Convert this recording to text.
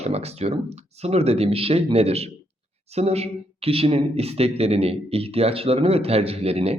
Başlamak istiyorum. Sınır dediğimiz şey nedir? Sınır, kişinin isteklerini, ihtiyaçlarını ve tercihlerini